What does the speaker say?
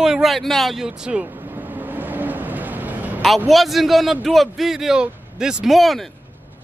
Right now, YouTube. I wasn't gonna do a video this morning.